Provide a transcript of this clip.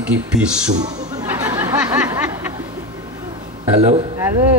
Iki bisu. Halo? Halo.